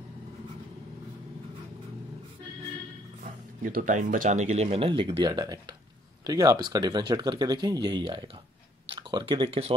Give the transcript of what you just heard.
ये तो टाइम बचाने के लिए मैंने लिख दिया डायरेक्ट, ठीक है। आप इसका डिफरेंशिएट करके देखें, यही आएगा, करके देख के।